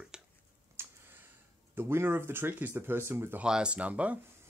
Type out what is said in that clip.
The winner of the trick is the person with the highest number.